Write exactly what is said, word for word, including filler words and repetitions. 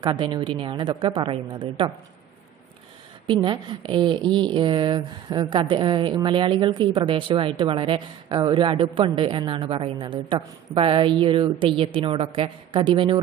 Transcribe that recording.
കതിനൂരിനെയാണ് ഇതൊക്കെ പറയുന്നത് കേട്ടോ. പിന്നെ ഈ കഥ മലയാളികൾക്ക് ഈ പ്രദേശവുമായിട്ട് വളരെ ഒരു അടുപ്പുണ്ട് എന്നാണ് പറയുന്നത് കേട്ടോ. ഈ ഒരു തെയ്യത്തിനോടൊക്കെ കതിവനൂർ.